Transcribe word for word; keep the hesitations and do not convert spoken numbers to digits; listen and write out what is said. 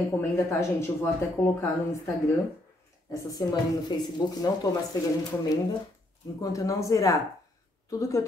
Encomenda, tá, gente? Eu vou até colocar no Instagram essa semana e no Facebook. Não tô mais pegando encomenda. Enquanto eu não zerar tudo que eu